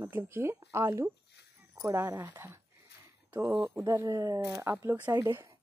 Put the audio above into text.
मतलब कि आलू कोड़ा रहा था। तो उधर आप लोग साइड।